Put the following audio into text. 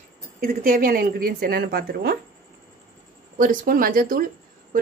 இதுக்கு தேவையான இன்க்ரீடியன்ஸ் என்னென்னு பார்த்துருவோம். ஒரு ஸ்பூன் மஞ்சத்தூள், ஒரு